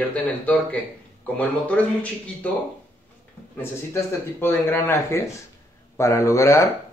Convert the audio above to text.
En el torque. Como el motor es muy chiquito, necesita este tipo de engranajes para lograr.